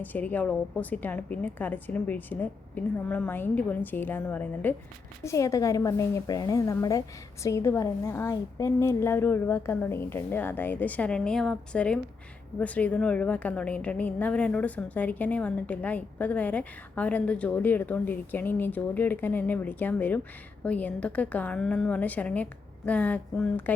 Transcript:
ശരിക്കും അവൾ ഓപ്പോസിറ്റാണ്. പിന്നെ കരച്ചിലും പിഴിച്ചിലും പിന്നെ നമ്മളെ മൈൻഡ് പോലും ചെയ്യില്ല എന്ന് പറയുന്നുണ്ട്. ചെയ്യാത്ത കാര്യം പറഞ്ഞു കഴിഞ്ഞപ്പോഴാണ് നമ്മുടെ ശ്രീതു പറയുന്നത്, ഇപ്പം എന്നെ എല്ലാവരും ഒഴിവാക്കാൻ തുടങ്ങിയിട്ടുണ്ട്. അതായത് ശരണ്യയും അപ്സരയും ഇപ്പോൾ ശ്രീതുവിനെ ഒഴിവാക്കാൻ തുടങ്ങിയിട്ടുണ്ട്. ഇന്ന് അവരെന്നോട് സംസാരിക്കാനേ വന്നിട്ടില്ല. ഇപ്പം അത് വേറെ അവരെന്തോ ജോലി എടുത്തുകൊണ്ടിരിക്കുകയാണ്. ഇനി ജോലി എടുക്കാൻ എന്നെ വിളിക്കാൻ വരും. അപ്പോൾ എന്തൊക്കെ കാണണമെന്ന് പറഞ്ഞ് ശരണ്യ.